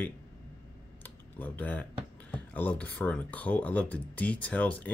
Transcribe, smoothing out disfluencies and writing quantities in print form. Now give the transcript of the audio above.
Love that. I love the fur on the coat. I love the details.